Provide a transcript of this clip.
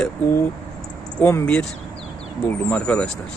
U11 buldum arkadaşlar.